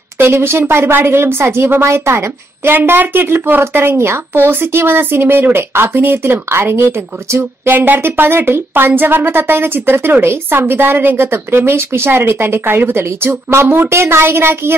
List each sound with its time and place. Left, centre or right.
0.2 s speech: right